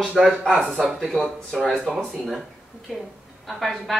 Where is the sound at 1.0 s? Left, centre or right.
Centre.